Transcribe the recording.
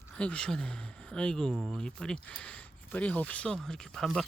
아이고 시원해. 아이고 이빨이 없어. 이렇게 반박.